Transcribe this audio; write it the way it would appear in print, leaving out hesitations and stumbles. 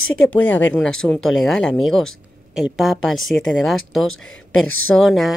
Sí que puede haber un asunto legal, amigos. El Papa, el 7 de bastos, personas.